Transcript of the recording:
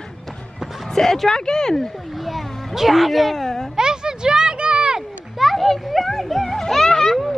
Is it a dragon? Yeah. Dragon! Yeah. It's a dragon! That's a dragon! Yeah.